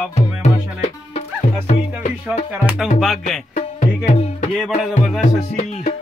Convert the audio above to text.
आपको मैं माशाल्लाह असील का भी शौक कराता हूँ, भाग गए, ठीक है। ये बड़ा ज़बरदस्त असील।